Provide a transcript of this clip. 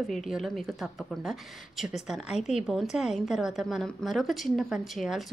వీడియోలో మీకు తప్పకుండా చూపిస్తాను. అయితే ఈ బోన్సాయ్ అయిన తర్వాత మనం మరొక చిన్న పని చేయాల్సి